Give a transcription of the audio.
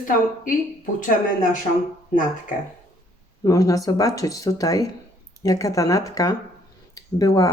I płuczemy naszą natkę. Można zobaczyć tutaj, jaka ta natka była.